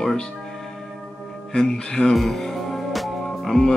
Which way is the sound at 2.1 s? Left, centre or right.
Centre.